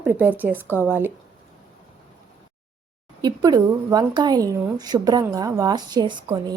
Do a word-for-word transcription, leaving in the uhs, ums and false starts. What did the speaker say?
Prepare చేసుకోవాలి. ఇప్పుడు వంకాయలను శుభ్రంగా వాష్ చేసుకొని.